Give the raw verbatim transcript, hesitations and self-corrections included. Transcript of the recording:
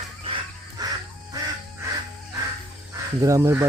গ্রামের বাড়ি।